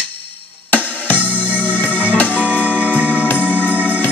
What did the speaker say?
(no speech)